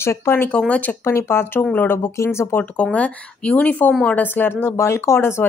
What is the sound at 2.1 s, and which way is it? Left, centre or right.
Speech, left.